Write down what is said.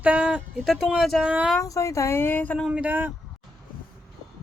이따 통화하자. 서희 다해. 사랑합니다.